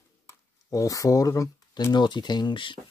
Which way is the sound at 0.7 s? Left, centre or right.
Left.